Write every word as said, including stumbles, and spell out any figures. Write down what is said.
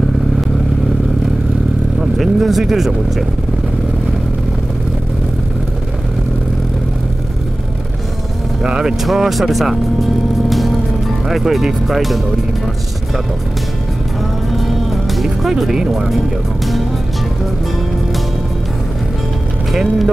全然空いてるじゃんこっち。やべ、超久々。はい、これ利府街道乗りましたと。利府街道でいいのかな、いいんだよな。県道。